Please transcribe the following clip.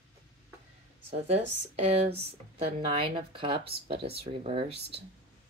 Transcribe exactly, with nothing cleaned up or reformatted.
So this is the Nine of Cups, but it's reversed.